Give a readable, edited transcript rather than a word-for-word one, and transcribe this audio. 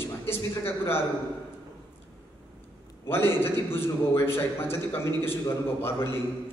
यसभित्रका कुराहरू उहाँले जति बुझ्नुभयो, वेबसाइटमा जति कम्युनिकेसन गर्नुभयो भर्बली।